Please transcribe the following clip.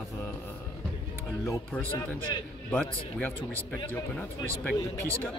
A low percentage, but we have to respect the opponent, respect the Peace Cup.